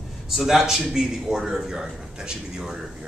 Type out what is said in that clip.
So that should be the order of your argument. That should be the order of your